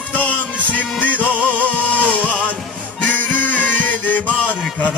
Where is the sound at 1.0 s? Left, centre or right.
Left.